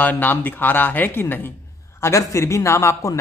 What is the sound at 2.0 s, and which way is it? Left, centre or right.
A man's voice, left.